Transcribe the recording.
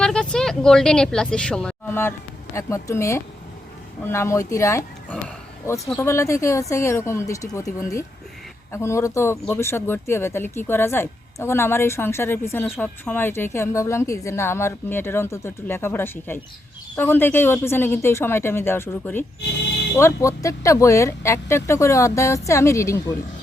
আমার কাছে golden A প্লাসের সমান। আমার একমাত্র মেয়ে, ওর নাম ঐতি রায়। ও ছোটোবেলা থেকে হচ্ছে গিয়ে এরকম দৃষ্টি প্রতিবন্ধী। এখন ওরও তো ভবিষ্যৎ গড়তে হবে, তাহলে কি করা যায়? তখন আমার এই সংসারের পিছনে সব সময় রেখে আমি ভাবলাম কি যে না, আমার মেয়েটার অন্তত একটু লেখাপড়া শিখাই। তখন থেকেই ওর পিছনে কিন্তু এই সময়টা আমি দেওয়া শুরু করি। ওর প্রত্যেকটা বইয়ের একটা একটা করে অধ্যায় হচ্ছে আমি রিডিং পড়ি।